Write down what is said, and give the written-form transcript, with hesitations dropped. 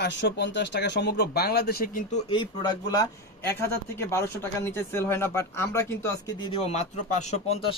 550 টাকা। সমগ্র বাংলাদেশে কিন্তু এই প্রোডাক্টগুলা 1000 থেকে 1200 টাকার নিচে সেল হয় না, বাট আমরা কিন্তু আজকে দিয়ে দিব মাত্র 550।